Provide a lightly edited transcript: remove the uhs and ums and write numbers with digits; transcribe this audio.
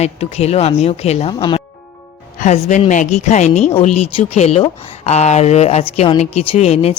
একটু খেলো, আমিও খেলাম। আমার হাজব্যান্ড ম্যাগি খায়নি, ও লিচু খেলো। আর আজকে অনেক কিছু এনেছে।